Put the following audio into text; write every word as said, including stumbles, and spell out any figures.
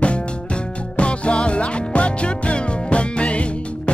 'Cause I like what you do for me.